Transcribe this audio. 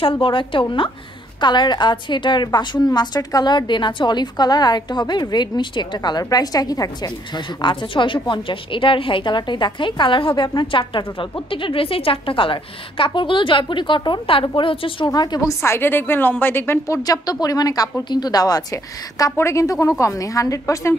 বিশাল বড় একটা ওড়না। কালার আছে এটার বাসন মাস্টার্ড কালার, দেন আছে অলিভ কালার, আর একটা হবে রেড মিষ্টি একটা কালার। প্রাইসটা একই থাকছে। আচ্ছা, 650। এটার হ্যাঁ, এই কালারটাই দেখাই। কালার হবে আপনার চারটা টোটাল, প্রত্যেকটা ড্রেসেই চারটা কালার। কাপড়গুলো জয়পুরি কটন, তার উপরে হচ্ছে স্টোনওয়ার্ক এবং সাইডে দেখবেন, লম্বায় দেখবেন পর্যাপ্ত পরিমাণে কাপড় কিন্তু দেওয়া আছে। কাপড়ে কিন্তু কোনো কম নেই, 100%।